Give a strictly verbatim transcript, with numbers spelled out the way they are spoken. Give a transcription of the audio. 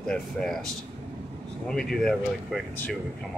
That fast. So let me do that really quick and see what we come